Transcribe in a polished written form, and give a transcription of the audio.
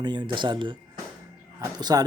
Yung dasal at usalin.